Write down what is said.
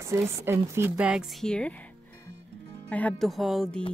And feed bags here. I have to haul the